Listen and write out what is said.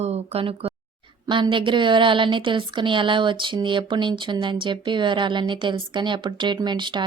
కనుక్కో మన దగ్గర వివరాలన్నీ తెలుసుకుని ఎలా వచ్చింది, ఎప్పటి నుంచి ఉందని చెప్పి వివరాలన్నీ తెలుసుకొని అప్పుడు ట్రీట్మెంట్ స్టార్ట్.